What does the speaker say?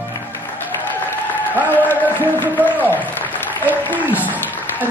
All right, let's hear some bell. And Beast.